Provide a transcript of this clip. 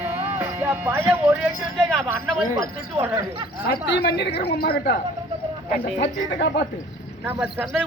என் பையன் ஒரு எட்டு வச்சா என் அண்ணன் வந்து 10 எட்டு ஓடுறாரு. சத்தியம் பண்ணி இருக்கிற உங்க அம்மா கிட்ட அந்த சத்தியத்தை காப்பாத்து. நம்ம சந்திர.